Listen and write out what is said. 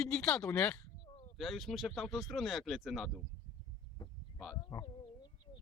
Nikt na dół, nie? To ja już muszę w tamtą stronę, jak lecę na dół. Patrz. O.